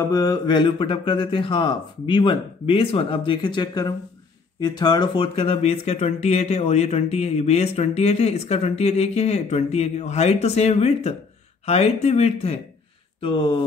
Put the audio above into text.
अब value put up कर देते हैं, half B1 base 1। अब देखें चेक करो, ये थर्ड और फोर्थ के अंदर बेस क्या 28 है और ये 20 है, ये बेस 28 है, इसका 28 एक ही है, 20 है, हाइट तो same, width height width है, तो।